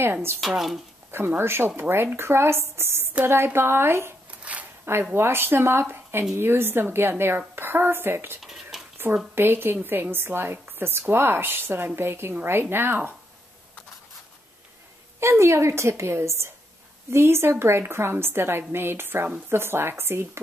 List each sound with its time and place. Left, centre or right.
0.0 s a woman's voice: right
0.4 s speech: centre
1.4 s a woman's voice: right
4.4 s a sound: centre
5.1 s a woman's voice: right
8.4 s a sound: centre
8.9 s a sound: right
9.3 s a woman's voice: right
15.1 s a woman's voice: right